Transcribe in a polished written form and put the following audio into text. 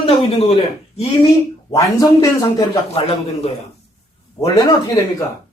만나고 있는 거거든요. 이미 완성된 상태로 자꾸 가려고 드는 거예요. 원래는 어떻게 됩니까?